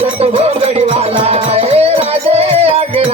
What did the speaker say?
तो घोंगडीवाला. ए राधे.